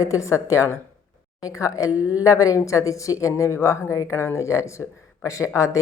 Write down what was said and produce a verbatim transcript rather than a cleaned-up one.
കാര്യത്തിൽ സത്യമാണ്. മേഘ എല്ലാവരെയും ചതിച്ച് എന്നെ വിവാഹം കഴിക്കണമെന്ന് വിചാരിച്ചു. പക്ഷേ അതേ.